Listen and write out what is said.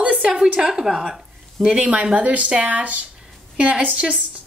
All the stuff we talk about. Knitting my mother's stash. You know, it's just,